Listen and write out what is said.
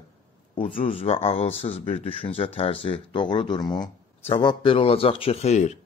Ucuz və ağılsız bir düşüncə tərzi doğrudurmu? Cavab belə olacaq ki, xeyr.